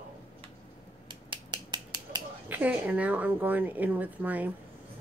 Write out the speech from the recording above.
Okay, and now I'm going in with my